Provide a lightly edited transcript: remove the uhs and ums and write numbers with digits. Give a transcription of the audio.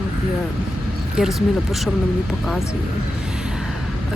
Я розуміла, про що воно мені показує.